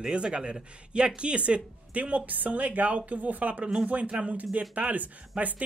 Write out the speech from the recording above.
Beleza, galera? E aqui você tem uma opção legal que eu vou falar para, não vou entrar muito em detalhes, mas tem